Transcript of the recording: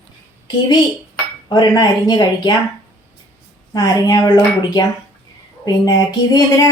Kiwi ഒരെണ്ണം അരിഞ്ഞ് കഴിക്കാം, നാരങ്ങാ വെള്ളവും കുടിക്കാം. പിന്നെ കിവി എന്തിനാ?